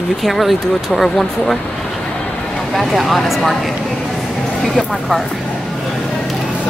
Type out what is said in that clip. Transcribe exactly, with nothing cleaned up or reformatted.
You can't really do a tour of one floor. I'm back at Honest Market. You get my cart.